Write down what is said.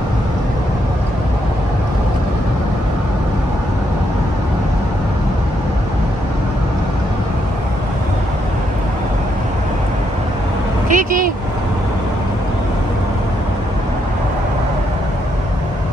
Kiki.